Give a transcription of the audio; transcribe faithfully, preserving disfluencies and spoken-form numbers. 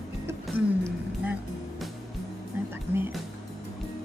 อืมนั่ง นั่งตักแม่